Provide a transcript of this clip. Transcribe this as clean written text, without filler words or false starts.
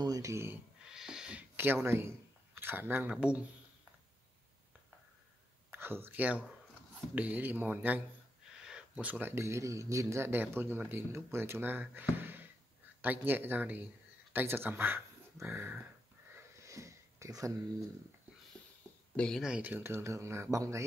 Thì keo này khả năng là bung, hở keo, đế thì mòn nhanh. Một số loại đế thì nhìn rất là đẹp thôi, nhưng mà đến lúc mà chúng ta tách nhẹ ra thì tách ra cả mảng, và cái phần đế này thường thường là bong ra hết.